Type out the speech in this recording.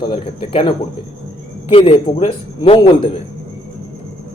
তাদের ক্ষেত্রে কেন করবে? কে দেবে প্রোগ্রেস? মঙ্গল দেবে।